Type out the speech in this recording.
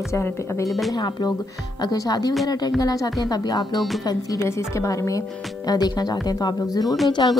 Channel पे available हैं। आप लोग अगर शादी वगैरह अटेंड करना चाहते हैं तभी आप लोग फैंसी ड्रेसेस के बारे में देखना चाहते हैं तो आप लोग ज़रूर मेरे चैनल को।